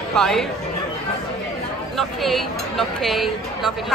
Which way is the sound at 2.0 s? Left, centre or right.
Centre.